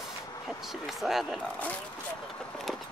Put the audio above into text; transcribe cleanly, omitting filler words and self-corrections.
패치를 써야 되나?